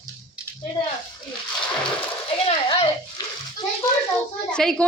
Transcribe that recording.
সেই।